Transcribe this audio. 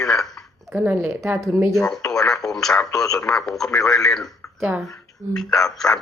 นี่แหละ ก็นั่นแหละ ถ้าทุนไม่เยอะ สองตัวนะผมสามตัวส่วนมากผมก็ไม่ค่อยเล่น จ้ะ สาม